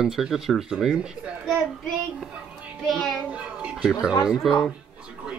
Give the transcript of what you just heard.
Tickets, here's the names. The big band. PayPal info.